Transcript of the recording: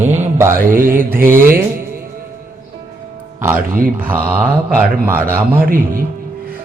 বায়ে ধেয়ে। আরি ভাব আর মারামারি।